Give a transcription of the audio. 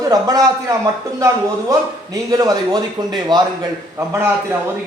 ரப்பனா ஆத்தினா மட்டும்தான் ஓதுவோம். நீங்களும் அதை ஓதிக்கொண்டே வாருங்கள். ரப்பனா ஆத்தினா ஓதி.